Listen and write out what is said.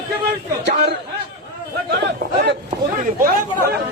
চার।